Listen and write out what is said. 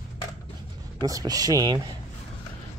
This machine.